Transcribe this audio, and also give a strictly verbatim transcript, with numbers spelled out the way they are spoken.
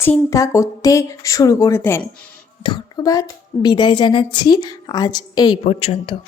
চিন্তা করতে শুরু করে দেন। ধন্যবাদ, বিদায় জানাচ্ছি আজ এই পর্যন্ত।